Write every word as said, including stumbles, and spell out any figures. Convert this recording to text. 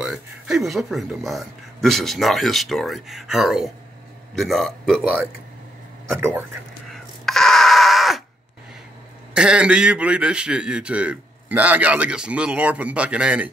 He was a friend of mine. This is not his story. Harold did not look like a dork. Ah! And do you believe this shit, YouTube? Now I gotta look at some little orphan fucking Annie.